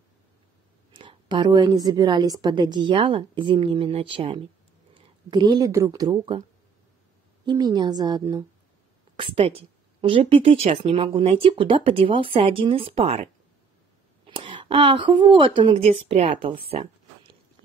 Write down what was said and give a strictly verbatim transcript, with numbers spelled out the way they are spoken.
Порой они забирались под одеяло зимними ночами, грели друг друга и меня заодно. Кстати, уже пятый час не могу найти, куда подевался один из пары. Ах, вот он где спрятался!